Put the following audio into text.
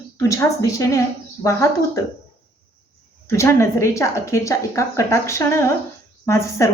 तुझ्याच दिशेने वाहत होतं. तुझ्या नजरेच्या अखेरच्या एका कटाक्षानं माझं सर्व.